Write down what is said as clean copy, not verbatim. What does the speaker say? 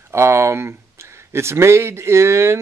It's made in